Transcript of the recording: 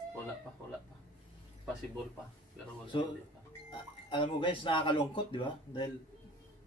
Wala pa, wala pa. Possible pa. Pero wala So, hindi pa. Alam mo guys, nakakalungkot, di ba? Dahil